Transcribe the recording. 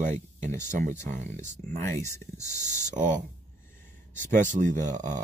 Like in the summertime, and it's nice and soft. Especially the